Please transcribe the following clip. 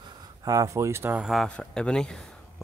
Half oyster, half ebony.